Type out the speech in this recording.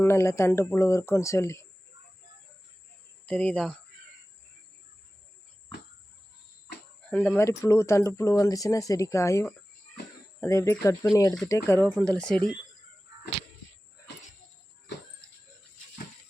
இல்லை தண்டு புழு இருக்குன்னு சொல்லி தெரியுதா? அந்த மாதிரி புழு, தண்டு புழு வந்துச்சுன்னா செடி காயும். அதை எப்படியே கட் பண்ணி எடுத்துகிட்டு கருவேப்பந்தழை செடி.